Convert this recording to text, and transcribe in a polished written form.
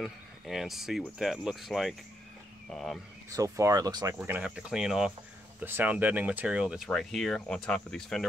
And see what that looks like. So far, it looks like we're gonna have to clean off the sound deadening material that's right here on top of these fender.